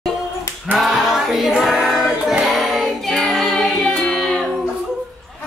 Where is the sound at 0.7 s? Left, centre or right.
Centre.